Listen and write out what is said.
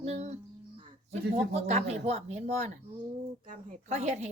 1 16 ก็กลับให้พร้อมเห็นบ่น่ะ โอ้กำให้ เขาเฮ็ดให้